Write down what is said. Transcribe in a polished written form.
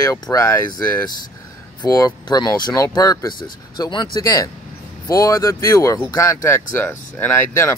Prizes for promotional purposes. So once again, for the viewer who contacts us and identifies